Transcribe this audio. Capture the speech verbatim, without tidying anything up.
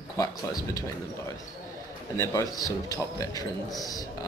Quite close between them both. And they're both sort of top veterans.